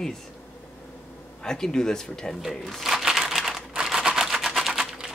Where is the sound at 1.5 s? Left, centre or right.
Centre.